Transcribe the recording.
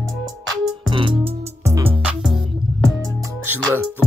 She left the